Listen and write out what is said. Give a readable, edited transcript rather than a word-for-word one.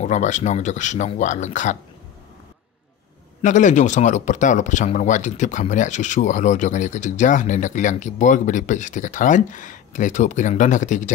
Urang ba snong jong ka shnong Wahlyngkhat. Na ka liang jong u Sangot u pyrta u la pyrshang ban wad jingtip kham bniah shuh shuh halor jong kane ka jingjia, ne na ka liang ki bor kiba dei peit shatei ka thaiñ ki la ïathuh ba ki dang don ha katei ka